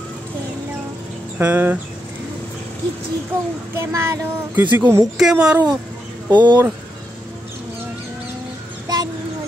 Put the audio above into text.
खेलो। हाँ। किसी को मुक्के मारो। किसी को मुक्के मारो। और?